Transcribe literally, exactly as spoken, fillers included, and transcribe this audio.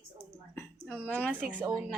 Oh, mga six oh nine.